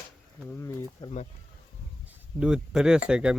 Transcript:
Mummy અત્યારમાં દૂધ ભરે છે કેમ.